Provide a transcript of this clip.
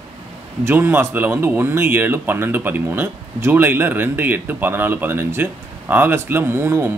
June மாதத்தில் வந்து 1, 7, 12, 13, ஜூலையில் 2, 8, 14, 15, ஆகஸ்ட்டில் 3, 9.